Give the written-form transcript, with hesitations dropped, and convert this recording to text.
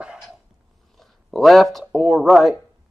Left or right.